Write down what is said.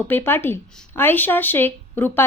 Tope Patil, Ayesha Shaikh, Rupa.